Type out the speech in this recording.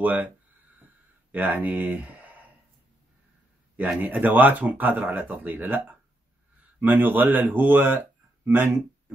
يعني أدواتهم قادرة على تضليله، لا، من يضلل هو من.